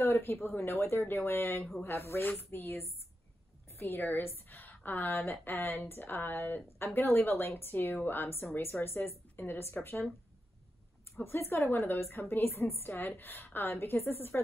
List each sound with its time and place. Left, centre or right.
0.0 s a woman's voice: left
11.1 s a woman's voice: left